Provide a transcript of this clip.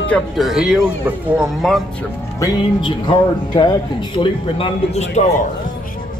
Up their heels before months of beans and hardtack and sleeping under the stars.